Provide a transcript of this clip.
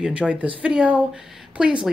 You enjoyed this video, please leave